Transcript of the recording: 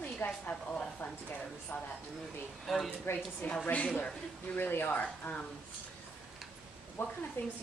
You guys have a lot of fun together. We saw that in the movie. Oh, yeah. Great to see how regular you really are. What kind of things do